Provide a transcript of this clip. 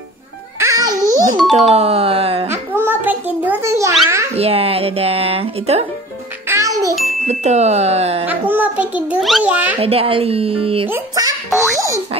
Ain. Betul. Aku mau pergi dulu ya. Ya, dadah. Itu? Alif. Betul. Aku mau pergi dulu ya. Dadah, Alif. Sakit.